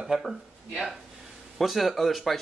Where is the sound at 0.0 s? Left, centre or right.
Centre.